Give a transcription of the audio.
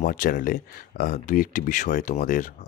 আমার চ্যানেলে দুই একটি বিষয় তোমাদের।